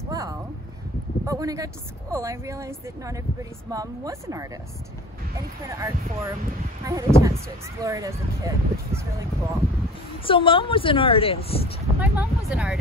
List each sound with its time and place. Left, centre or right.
0.1 s a sound: centre
1.2 s speech: centre
5.7 s speech: centre
10.2 s a woman's voice: centre
12.0 s speech: centre